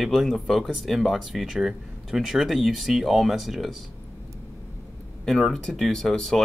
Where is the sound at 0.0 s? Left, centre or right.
Centre.